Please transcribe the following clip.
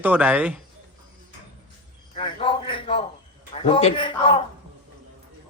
โตใด 67